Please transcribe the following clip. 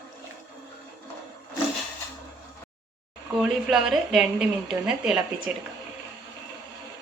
Cauliflower 2 minute ഒന്ന് തിളപ്പിച്ചെടുക്കാം.